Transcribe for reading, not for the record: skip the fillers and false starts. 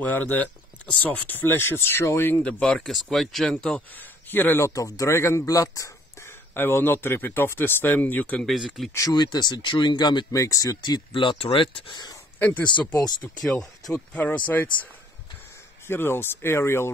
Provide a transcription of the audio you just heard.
Where the soft flesh is showing, the bark is quite gentle. Here a lot of dragonblood. I will not rip it off this time. You can basically chew it as a chewing gum. It makes your teeth blood red and is supposed to kill tooth parasites. Here those aerial